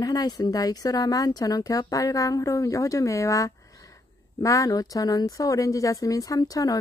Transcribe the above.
하나 있습니다. 익소라 11,000원, 겹빨강 호주매화 15,000원, 소오렌지 자스민 3,500원.